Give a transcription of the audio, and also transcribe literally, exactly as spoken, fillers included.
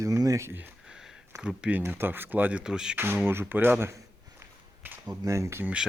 І крупіння. Так, в складі трошечки навожу порядок. Одненький мішечок.